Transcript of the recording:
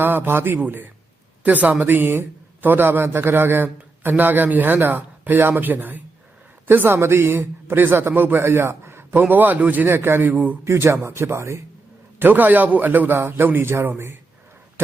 ဘာသိဖို့လဲ။သစ္စာမသိရင်သောတာပန်သကဒါဂံအနာဂံယဟန္တာဘုရားမဖြစ်နိုင်။သစ္စာမသိရင်ပဋိစ္စသမုပ္ပါဒ်အရာဘုံဘဝလိုချင်တဲ့ကံတွေကိုပြုကြမှာဖြစ်ပါတယ်။ဒုက္ခရောက်ဖို့အလုပ်သာလုပ်နေကြတော့မယ်။